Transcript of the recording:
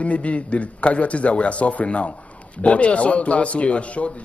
Maybe the casualties that we are suffering now. But I want to also assure the